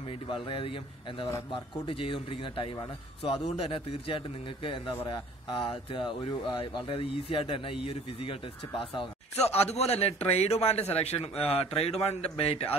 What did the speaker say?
വേണ്ടി വളരെയധികം എന്താ പറയുക വർക്കൗട്ട് ചെയ്തുകൊണ്ടിരിക്കുന്ന ടൈമാണ്. സോ അതുകൊണ്ട് തന്നെ തീർച്ചയായിട്ടും നിങ്ങൾക്ക് എന്താ പറയുക ഒരു വളരെയധികം ഈസി ആയിട്ട് തന്നെ ഈ ഒരു ഫിസിക്കൽ ടെസ്റ്റ് പാസ്സാവുന്നത്. സോ അതുപോലെ തന്നെ ട്രേഡ്മാന്റെ സെലക്ഷൻ, ട്രേഡ്മാന്റെ മേറ്റ്.